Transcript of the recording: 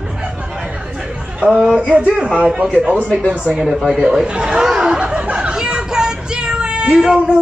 Yeah, do it high. Fuck it. I'll just make them sing it if I get like. You can do it! You don't know.